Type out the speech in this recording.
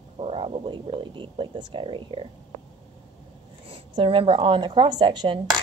Probably really deep, like this guy right here. So remember, on the cross section,